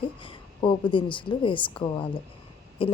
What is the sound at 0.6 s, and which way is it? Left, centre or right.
Speech, left.